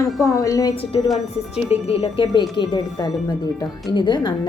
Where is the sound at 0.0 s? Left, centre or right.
Centre.